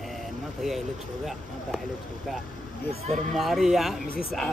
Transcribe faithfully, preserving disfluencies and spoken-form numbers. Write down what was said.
Maanta ayaa ila jooga, maanta waxaa ila jooga Mister Maria Missus.